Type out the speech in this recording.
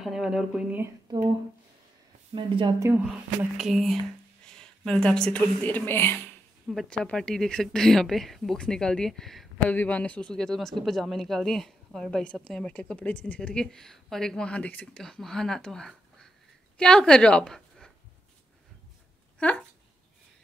खाने वाले और कोई नहीं है, तो मैं जाती हूँ। बाकी मिलते हैं आपसे थोड़ी देर में। बच्चा पार्टी देख सकते हो, यहाँ पे बुक्स निकाल दिए और विवान ने सूसू किया तो मैं उसके पजामे निकाल दिए। और भाई सब तो यहाँ बैठे कपड़े चेंज करके। और एक वहाँ देख सकते हो महान आत्मा, क्या कर रहे हो आप? हाँ।